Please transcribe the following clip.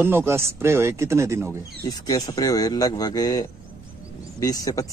दोनों का स्प्रे हुए कितने दिन हो गए? इसके स्प्रे हुए लगभग 20 से 25।